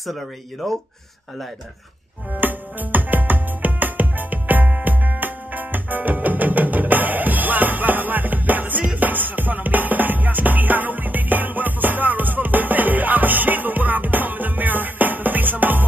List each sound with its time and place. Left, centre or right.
0.0 s speech: centre
2.4 s music: right